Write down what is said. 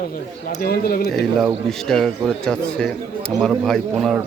এই লাউ 20 টাকা করে চাচ্ছে আমার ভাই, 15।